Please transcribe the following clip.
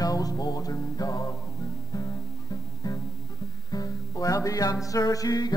I was bought and gone? Well, the answer she